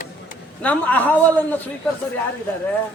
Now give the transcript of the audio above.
ನಮ್ಮ ಅಹವಾಲನ್ನು ಸ್ವೀಕರಿಸೋರು ಯಾರಿದ್ದಾರೆ?